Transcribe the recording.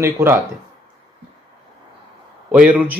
Curate. O.